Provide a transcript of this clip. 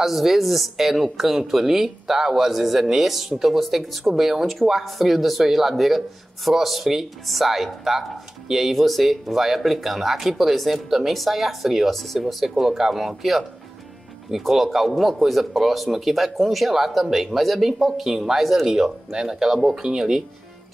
Às vezes é no canto ali, tá? Ou às vezes é neste, então você tem que descobrir onde que o ar frio da sua geladeira Frost Free sai, tá? E aí você vai aplicando. Aqui, por exemplo, também sai ar frio, ó. Se você colocar a mão aqui, ó, e colocar alguma coisa próxima aqui, vai congelar também, mas é bem pouquinho, mais ali, ó, né? Naquela boquinha ali.